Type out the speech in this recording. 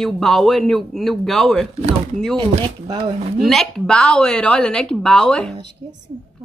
Neubauer, Neubauer, não, New... É Neckbauer, não é? Neckbauer, olha, Neckbauer. Eu acho que é assim.